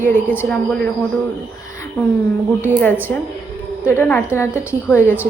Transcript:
রেখেছিলাম বলে এরকম একটু গুটিয়ে গেছে। তো এটা নাড়তে নাড়তে ঠিক হয়ে গেছে।